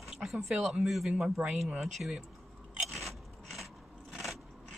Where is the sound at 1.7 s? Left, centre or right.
Centre.